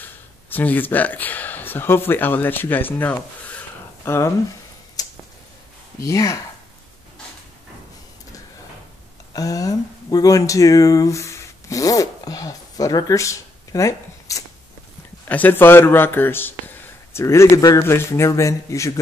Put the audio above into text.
As soon as he gets back. So hopefully I will let you guys know. Yeah. We're going to Fuddruckers tonight. I said Fuddruckers. It's a really good burger place. If you've never been, you should go.